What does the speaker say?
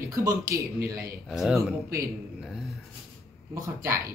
คือเบิ่งเกมนี่แหละ เออ ฉันเบิ่งบ่เป็น นะ บ่เข้าใจ